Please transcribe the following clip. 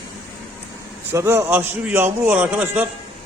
Dışarıda aşırı bir yağmur var arkadaşlar.